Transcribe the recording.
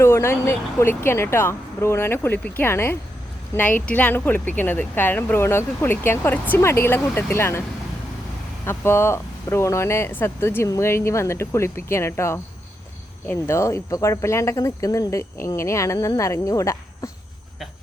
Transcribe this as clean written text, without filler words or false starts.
Bruno ഇന്ന് കുളിക്കാണ് കേട്ടോ. ബ്രൂണോനെ കുളിപ്പിക്കുകയാണ്. നൈറ്റിലാണ് കുളിപ്പിക്കണത്. കാരണം ബ്രൂണോക്ക് കുളിക്കാൻ കുറച്ച് മടിയുള്ള കൂട്ടത്തിലാണ്. അപ്പോൾ ബ്രൂണോനെ സത്തു ജിമ്മ് കഴിഞ്ഞ് വന്നിട്ട് കുളിപ്പിക്കുകയാണ് കേട്ടോ. എന്തോ ഇപ്പോൾ കുഴപ്പമില്ലാണ്ടൊക്കെ നിൽക്കുന്നുണ്ട്. എങ്ങനെയാണെന്നൊന്ന് അറിഞ്ഞുകൂടാ.